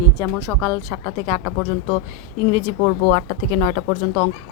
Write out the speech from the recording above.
যেমন সকাল 7টা থেকে 8টা পর্যন্ত ইংরেজি পড়বো, 8টা থেকে 9টা পর্যন্ত অঙ্ক।